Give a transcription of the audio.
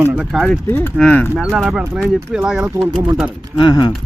ఇలా కాడెట్టి మెల్ల ఎలా పెడుతున్నాయని చెప్పి ఇలా ఇలా తోలుకోమంటారు.